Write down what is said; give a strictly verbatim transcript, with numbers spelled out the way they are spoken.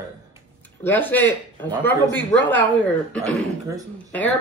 That's it. The struggle be real out here. I need Christmas.